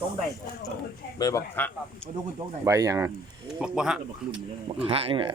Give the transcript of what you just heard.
ใบบักฮะ ใบหยังอะ บักบ่ฮะ บักฮะยังไง